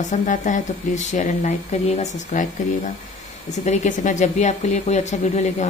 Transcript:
पसंद आता है तो please share and like करिएगा, सब्सक्राइब करिएगा। इसी तरीके से मैं जब भी आपके लिए कोई अच्छा वीडियो लेके।